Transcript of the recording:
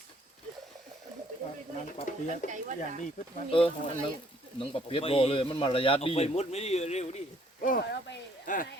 นั่งปรับเปียกอย่างดีขึ้นมา เออ หนังปรับเปียบรอเลยมันมารยาทดี เอาไปหมดไม่ดีเร็วดิ เราไปให้